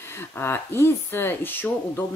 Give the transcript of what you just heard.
Из еще удобных.